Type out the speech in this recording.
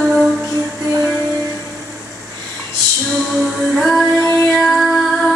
Shuraya.